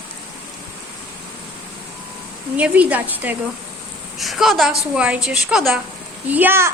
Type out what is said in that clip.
Nie widać tego. Szkoda, słuchajcie, szkoda. Ja.